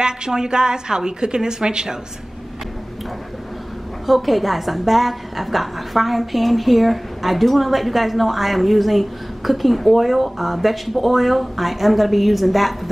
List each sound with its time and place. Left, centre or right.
0.3 s a woman's voice: right
4.0 s a woman's voice: centre